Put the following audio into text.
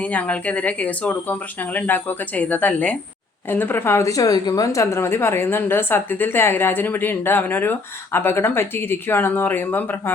നീ ഞങ്ങൾക്കെതിരെ കേസ് കൊടുക്കുകയും പ്രശ്നങ്ങൾ ഉണ്ടാക്കുകയൊക്കെ ചെയ്തതല്ലേ എന്ന് പ്രഭാവതി ചോദിക്കുമ്പം ചന്ദ്രമതി പറയുന്നുണ്ട്, സത്യത്തിൽ ത്യാഗരാജൻ ഇവിടെ ഉണ്ട്, അവനൊരു അപകടം പറ്റിയിരിക്കുകയാണെന്ന് പറയുമ്പം.